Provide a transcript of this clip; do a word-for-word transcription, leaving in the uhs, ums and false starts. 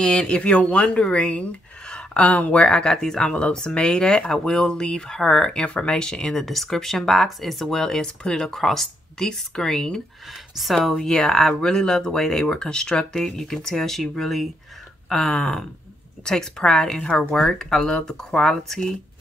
And if you're wondering um, where I got these envelopes made at, I will leave her information in the description box as well as put it across the screen. So yeah, I really love the way they were constructed. You can tell she really um, takes pride in her work. I love the quality.